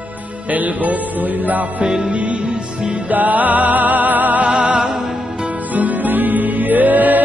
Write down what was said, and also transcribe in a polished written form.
El gozo y la felicidad. Sonríe.